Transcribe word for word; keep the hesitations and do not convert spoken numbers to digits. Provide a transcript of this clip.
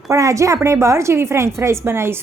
પણ આજે આપણે બહાર જેવી ફ્રેન્ચ ફ્રાઈઝ બનાવીશું.